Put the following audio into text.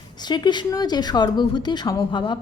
শ্রীকৃষ্ণ যে সর্বভূতে সমভাবাপন্ন।